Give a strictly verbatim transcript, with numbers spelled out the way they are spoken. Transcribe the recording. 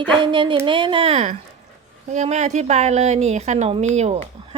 ใจเย็นๆดิเน่น่ะ ยังไม่อธิบายเลยนี่ขนมมีอยู่